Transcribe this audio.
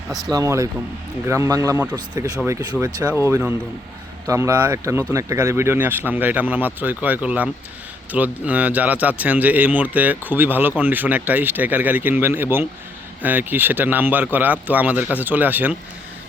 আসসালামু আলাইকুম, গ্রাম বাংলা মোটরস থেকে সবাইকে শুভেচ্ছা ও অভিনন্দন। তো আমরা একটা নতুন একটা গাড়ি ভিডিও নিয়ে আসলাম। গাড়িটা আমরা মাত্রই ক্রয় করলাম। তো যারা চাচ্ছেন যে এই মুহূর্তে খুবই ভালো কন্ডিশনে একটা স্ট্রাইকার গাড়ি কিনবেন এবং কি সেটা নাম্বার করা, তো আমাদের কাছে চলে আসেন।